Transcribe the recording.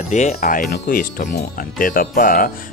అదే ఆయనకు ఇష్టము. అంతే తప్ప.